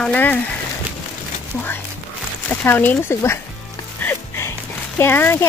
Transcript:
วหน้า โอ้ย แต่คราวนี้รู้สึกว่า แค่